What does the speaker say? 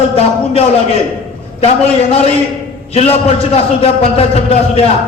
दाखवून द्यावं लागेल. त्यामुळे येणारी जिल्हा परिषद असू द्या, पंचायत समिती असू द्या.